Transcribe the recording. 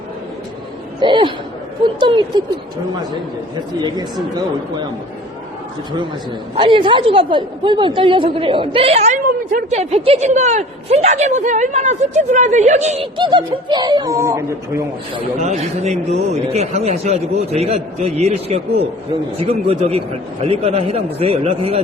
네, 본똥이 조용하세요, 이제. 됐지, 얘기했으니까 올 거야, 뭐. 이제 조용하세요. 아니, 사주가 벌벌 떨려서 그래요. 내 알몸이 저렇게 벗겨진 걸 생각해보세요. 얼마나 수치스러워요. 여기 있기도 창피해요. 그러니까 이제 조용하세요. 여기. 아, 이 선생님도 이렇게 항의하셔가지고 저희가 저 이해를 시켰고 지금 그 저기 관리과나 해당 부서에 연락해가지고.